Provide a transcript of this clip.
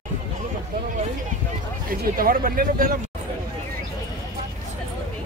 એટલે તમારે બંનેનો પહેલા.